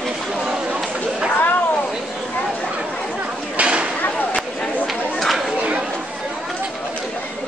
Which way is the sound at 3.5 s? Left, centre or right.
Right.